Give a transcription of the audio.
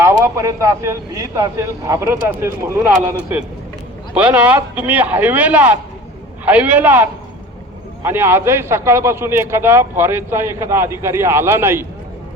गावापर्यंत असेल, भीत असेल, घाबरत असेल म्हणून आला नसेल, पण आज तुम्ही हायवेला आहात आणि आजही सकाळपासून एखादा फॉरेस्टचा एखादा अधिकारी आला नाही.